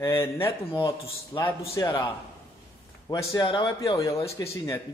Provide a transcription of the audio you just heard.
Neto Motos, lá do Ceará. Ou é Ceará ou é Piauí, agora esqueci, Neto.